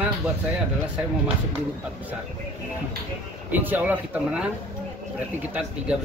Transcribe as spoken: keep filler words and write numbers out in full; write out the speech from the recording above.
Buat saya adalah saya mau masuk dulu empat besar. Insya Allah kita menang, berarti kita tiga.